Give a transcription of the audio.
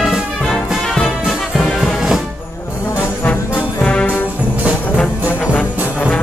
(no speech)